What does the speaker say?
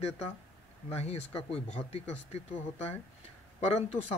देता, न ही इसका कोई भौतिक अस्तित्व होता है, परंतु।